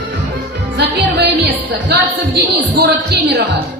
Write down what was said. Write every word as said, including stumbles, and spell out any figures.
За первое место Карцев Денис, город Кемерово.